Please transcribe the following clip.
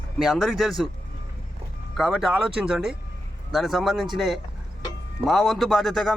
మీ అందరికీ తెలుసు. కాబట్టి ఆలోచించండి. దానికి సంబంధించిన మా వంతు బాధ్యతగా.